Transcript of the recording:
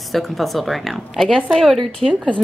So confuzzled right now. I guess I ordered two because